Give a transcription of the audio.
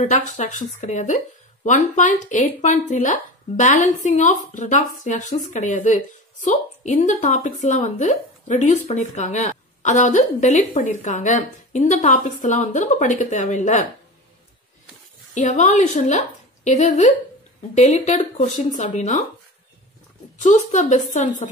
Redox reactions கிடையாது. 1.8.3ல balancing of redox reactions கிடையாது. So இந்த டாபிக்ஸ் எல்லாம் வந்து ரெடியூஸ் பண்ணிருக்காங்க, அதாவது டெலீட் பண்ணிருக்காங்க. இந்த டாபிக்ஸ் எல்லாம் வந்து நம்ம படிக்க தேவையில்லை. எவால்யூஷன்ல எது எது டெலிட்டட் கொஸ்டின்ஸ் அப்படின்னா choose the best answer.